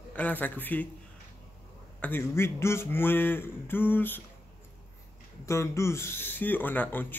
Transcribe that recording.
Elle a sacrifié 8, 12 moins 12. Dans 12, si on tue.